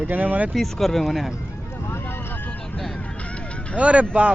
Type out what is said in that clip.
এখানে মানে পিস করবে মনে হয়। ওরে বাপ।